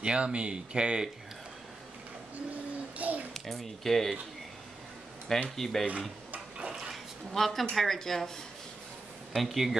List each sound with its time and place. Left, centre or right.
0.0 s speech: centre
3.0 s a sound: right
3.3 s speech: centre
5.6 s speech: centre
6.6 s a sound: centre
7.3 s speech: centre
9.3 s speech: centre